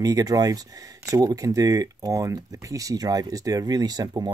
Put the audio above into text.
Amiga drives. So what we can do on the PC drive is do a really simple